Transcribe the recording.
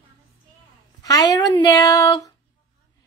Hi, Ronel.